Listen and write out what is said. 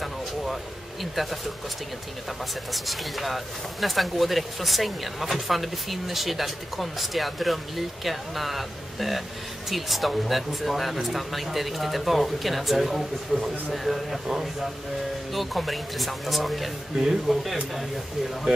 Och inte äta frukost, ingenting, utan bara sätta sig och skriva. Nästan gå direkt från sängen. Man fortfarande befinner sig i det där lite konstiga, drömliknande tillståndet när nästan man inte riktigt är vaken ens en gång. Då kommer det intressanta saker.